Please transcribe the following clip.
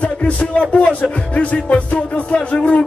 Согрешила, Боже, лежит мой сокол, сложив руки.